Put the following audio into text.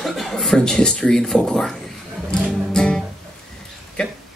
French history and folklore. Okay.